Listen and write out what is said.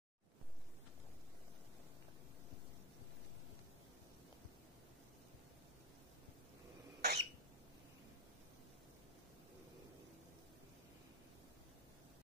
(no speech)